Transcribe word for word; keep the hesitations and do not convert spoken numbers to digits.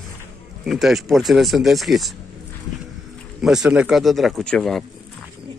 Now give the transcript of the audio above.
Uite aici, porțile sunt deschise. Mă, să ne cadă dracu ceva.